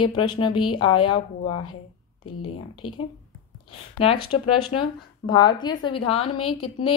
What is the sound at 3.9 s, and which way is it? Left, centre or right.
A woman's voice, centre.